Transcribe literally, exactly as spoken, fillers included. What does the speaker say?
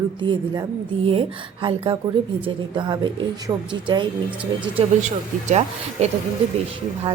দিয়ে দিলাম, দিয়ে হালকা করে ভেজে নিতে হবে। এই সবজিটাই মিক্সড ভেজিটেবল সবজিটা, এটা কিন্তু বেশি ভাজ।